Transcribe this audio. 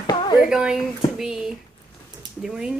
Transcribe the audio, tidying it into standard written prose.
We're going to be doing.